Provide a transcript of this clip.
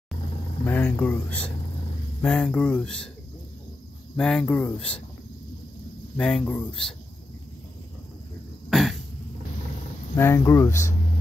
Mangroves. Mangroves. Mangroves. Mangroves. Mangroves.